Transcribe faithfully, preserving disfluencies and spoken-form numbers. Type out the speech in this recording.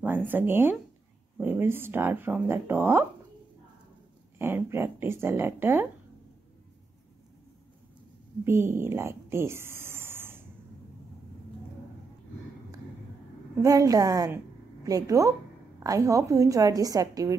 Once again, we will start from the top and practice the letter B like this. Well done, playgroup. I hope you enjoyed this activity.